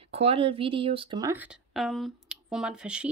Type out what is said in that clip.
Kordel-Videos gemacht, wo man verschiedene